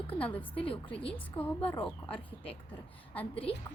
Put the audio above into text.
Виконали в стилі українського бароко архітектори Андрій.